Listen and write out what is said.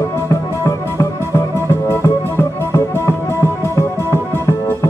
(no speech)